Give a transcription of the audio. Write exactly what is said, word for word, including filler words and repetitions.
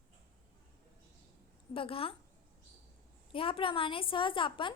बघा, ह्याप्रमाणे सहज आपण.